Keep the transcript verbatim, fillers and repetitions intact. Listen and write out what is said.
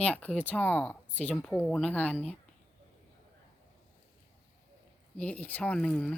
เนี่ยคือช่อสีชมพูนะคะอันเนี้ย นี่อีกช่อหนึ่งนะ